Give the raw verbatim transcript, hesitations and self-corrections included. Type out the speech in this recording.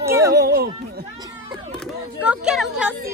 Get him. Go get him, Kelsey.